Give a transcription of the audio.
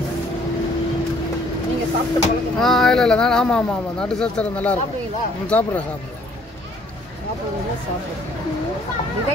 நீங்கள் சாப்பிட்டு பழக்கம். இல்லை இல்லை, ஆமாம் ஆமாம் ஆமாம், நாட்டு சர்க்கரை நல்லாயிருக்கும். சாப்பிட்றேன் சாப்பிட்றேன். சாப்பிட்றேன்.